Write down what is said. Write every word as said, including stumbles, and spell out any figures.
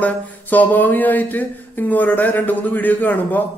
സ്വാഭാവികമായിട്ട് ഇങ്ങോരുടെ രണ്ട് മൂന്ന് വീഡിയോ കാണുമ്പോ.